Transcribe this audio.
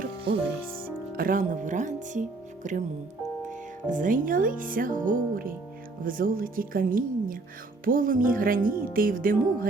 Олесь. Рано вранці в Криму. Зайнялися гори в золоті каміння, полум'ї граніти й в диму.